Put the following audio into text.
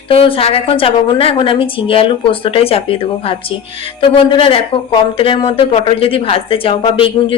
তো শাক এখন চাপাবো না, এখন আমি ঝিঙে আলু পোস্তটাই চাপিয়ে দেবো ভাবছি। তো বন্ধুরা দেখো, কম তেলের মধ্যে পটল যদি ভাজতে চাও বা বেগুন যদি